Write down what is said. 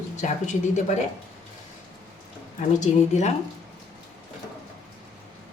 যা কিছু দিতে পারে। আমি চিনি দিলাম।